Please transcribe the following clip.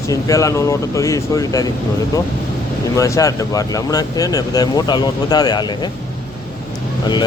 પછી પહેલાંનો લોટ હતો એ 24 તારીખનો જ હતો, એમાં ચાર ડબ્બા. એટલે હમણાં છે ને બધા મોટા લોટ વધારે હાલે છે એટલે.